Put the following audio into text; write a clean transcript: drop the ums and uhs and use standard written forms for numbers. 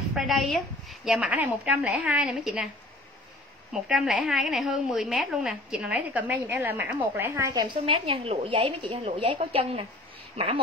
Friday á. Và mã này 102 này mấy chị nè. 102, cái này hơn 10 m luôn nè. Chị nào lấy thì comment giùm em là mã 102 kèm số mét nha. Lụa giấy mấy chị, lụa giấy có chân nè. Mã.